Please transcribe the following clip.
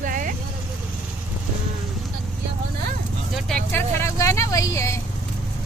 है। जो ट्रैक्टर खड़ा हुआ है ना वही है।